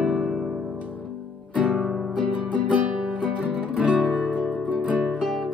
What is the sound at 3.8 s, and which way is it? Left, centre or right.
Music, right.